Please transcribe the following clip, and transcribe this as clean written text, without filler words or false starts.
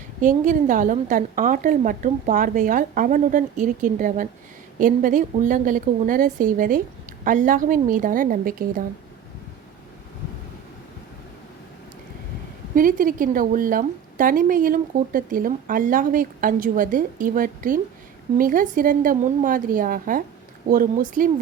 எங்கிருந்தாலும் தன் ஆற்றல் மற்றும் பார்வையால் அவனுடன் இருக்கின்றவன் என்பதை உள்ளங்களுக்கு உணர செய்வதே அல்லாஹ்வின் மீதான நம்பிக்கைதான். விழித்திருக்கின்ற உள்ளம் தனிமையிலும் கூட்டத்திலும் அல்லாஹ்வை அஞ்சுவது இவற்றின் மிக சிறந்த முன்மாதிரியாக ஒரு முஸ்லிம்.